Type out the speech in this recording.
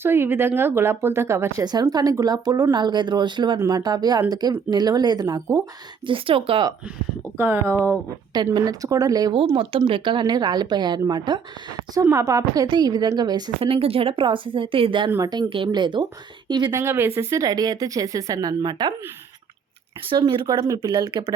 So ఈ విధంగా గులాబీ పూలతో కవర్ చేశాను. కానీ గులాబీ పూలు 4-5 రోజులు అనమాట అవి, అందుకే నిలవలేదు నాకు. జస్ట్ ఒక 10 మినిట్స్ కూడా లేవు, మొత్తం రెక్కలన్నీ రాలిపోయాయి అనమాట. సో మా పాపకైతే ఈ విధంగా వేసేసాను. ఇంకా జడ ప్రాసెస్ అయితే ఇదే అనమాట, ఇంకేం లేదు. ఈ విధంగా వేసేసి రెడీ అయితే చేసేసాను అనమాట. సో మీరు కూడా మీ పిల్లలకి ఎప్పుడైనా